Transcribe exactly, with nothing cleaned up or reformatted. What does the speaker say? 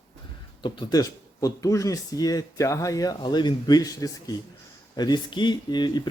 Тобто теж потужність є, тяга є, але він більш різкий. Різкий і, і.